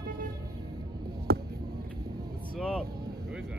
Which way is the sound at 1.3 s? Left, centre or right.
Right.